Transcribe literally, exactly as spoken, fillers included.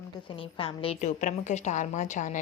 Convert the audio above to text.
To cine family two. ప్రముఖ star మా channel.